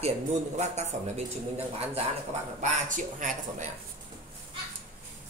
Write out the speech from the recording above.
Tiền luôn các bác, tác phẩm này bên Trường Minh đang bán giá là các bác là 3,2 triệu tác phẩm này ạ.